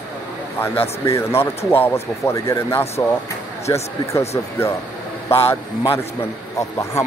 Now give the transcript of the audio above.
And that's made another 2 hours before they get in Nassau, just because of the bad management of Bahama.